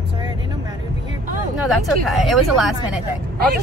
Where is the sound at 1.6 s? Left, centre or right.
Centre.